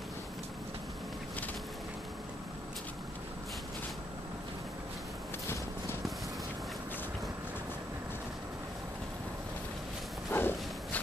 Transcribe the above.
(no speech)